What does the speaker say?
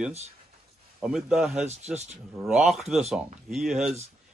Amit Da has just rocked the song. He has.